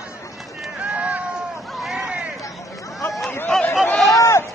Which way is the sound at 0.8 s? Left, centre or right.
Right.